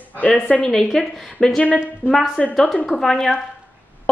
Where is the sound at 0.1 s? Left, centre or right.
Left.